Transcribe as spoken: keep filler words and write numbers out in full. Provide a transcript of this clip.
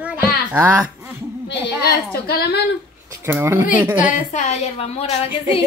Ah, Ah. Me llegas, choca la mano. Choca la mano. Rica esa hierba mora, ¿va que sí?